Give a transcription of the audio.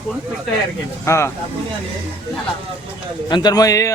पीठ तयार केलं. हा, नंतर मग हे.